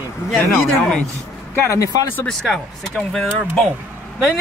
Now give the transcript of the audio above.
Minha vida, irmão. Realmente. Cara, me fale sobre esse carro. Você que é um vendedor bom. Não é.